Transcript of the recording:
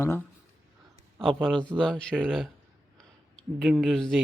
Aparatı da şöyle dümdüz değil.